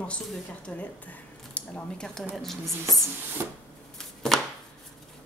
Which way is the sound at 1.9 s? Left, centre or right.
Centre.